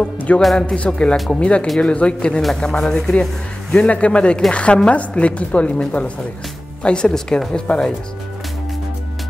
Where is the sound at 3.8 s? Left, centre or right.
Left.